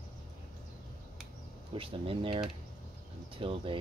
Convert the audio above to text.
Push them in there until they